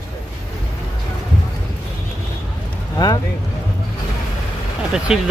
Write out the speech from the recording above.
হ্যাঁ, একটা চিপস।